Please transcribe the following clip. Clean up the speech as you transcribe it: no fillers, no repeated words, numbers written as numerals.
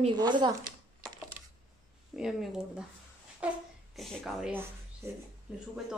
Mi gorda. Mira mi gorda. Que se cabrea. Se le sube todo.